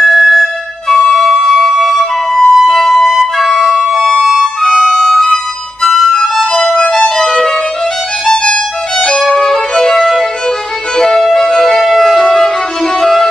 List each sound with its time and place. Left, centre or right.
0.1 s flute: centre
1.2 s music: centre
1.6 s flute: centre
3.9 s music: centre
4.2 s music: centre
6.5 s music: left
7.2 s music: centre
9.3 s violin: centre
11.0 s music: centre
12.4 s music: left